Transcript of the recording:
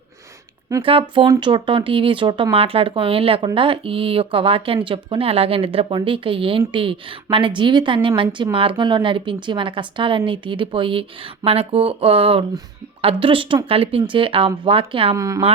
ఇంకా ఫోన్ చూడటం, టీవీ చూడటం, మాట్లాడుకోవడం ఏం లేకుండా ఈ యొక్క వాక్యాన్ని చెప్పుకొని అలాగే నిద్రపోండి. ఇక ఏంటి, మన జీవితాన్ని మంచి మార్గంలో నడిపించి మన కష్టాలన్నీ తీరిపోయి మనకు అదృష్టం కల్పించే ఆ వాక్య ఆ.